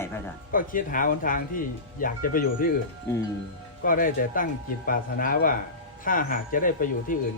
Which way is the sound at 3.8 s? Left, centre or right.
Left.